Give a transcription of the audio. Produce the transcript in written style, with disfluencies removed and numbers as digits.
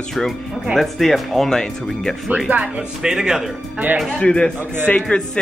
This room. Okay. Let's stay up all night until we can get free. We got this. Let's stay together. Okay. Yeah, let's do this. Okay. Sacred.